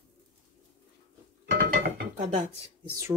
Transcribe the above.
Look at that. It's